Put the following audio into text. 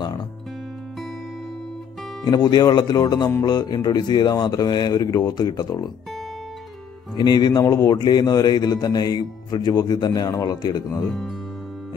ഇങ്ങനെ പുതിയ വെള്ളത്തിലോട്ട് നമ്മൾ ഇൻട്രൊഡ്യൂസ് ചെയ്താൽ മാത്രമേ ഒരു ഗ്രോത്ത് കിട്ടത്തുള്ളൂ. ഇനി ഇതിൽ നമ്മൾ ബോട്ടിൽ ചെയ്യുന്നവരെ ഇതിൽ തന്നെ ഈ ഫ്രിഡ്ജ് ബോക്സിൽ തന്നെയാണ് വളർത്തിയെടുക്കുന്നത്.